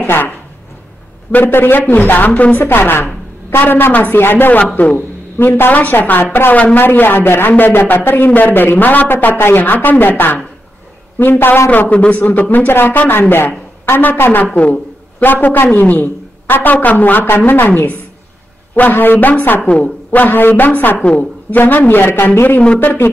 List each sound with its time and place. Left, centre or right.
0.0 s speech: left
1.3 s a man's voice: left
2.6 s a man's voice: left
11.9 s a man's voice: left
14.4 s a man's voice: left